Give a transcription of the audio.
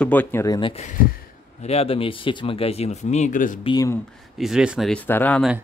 Субботний рынок. Рядом есть сеть магазинов Мигрос, Бим, известные рестораны.